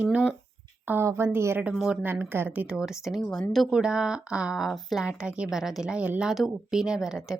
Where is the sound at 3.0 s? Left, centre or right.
Centre.